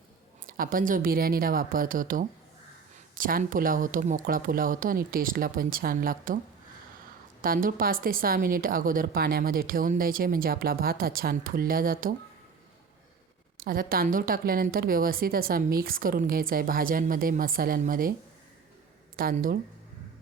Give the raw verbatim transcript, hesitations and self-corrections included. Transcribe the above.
आपण जो बिर्याणीला वापरतो तो छान पुलाव होतो, मोकळा पुलाव होतो आणि टेस्टला पण छान लागतो. तांदूळ पाच ते सहा मिनिट अगोदर पाण्यामध्ये ठेवून द्यायचे, म्हणजे आपला भात हा छान फुलला जातो. आता तांदूळ टाकल्यानंतर व्यवस्थित असा मिक्स करून घ्यायचा आहे भाज्यांमध्ये, मसाल्यांमध्ये तांदूळ.